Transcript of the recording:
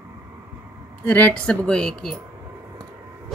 Rate सबको एक ही है।